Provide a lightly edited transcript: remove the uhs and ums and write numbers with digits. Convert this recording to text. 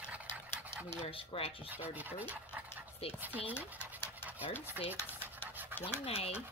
New Year Scratchers 33, 16, 36, 29.